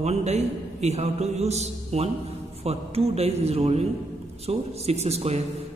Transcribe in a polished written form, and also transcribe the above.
One die we have to use 1, for 2 dice is rolling, so 6 square.